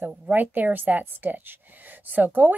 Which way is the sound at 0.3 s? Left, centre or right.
Right.